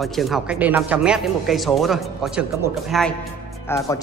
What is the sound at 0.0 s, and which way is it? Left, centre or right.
Speech, centre.